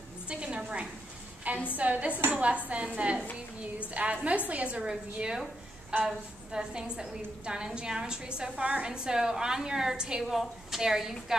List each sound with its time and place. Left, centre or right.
0.3 s a sound: centre
1.5 s a woman's voice: right
4.8 s a woman's voice: centre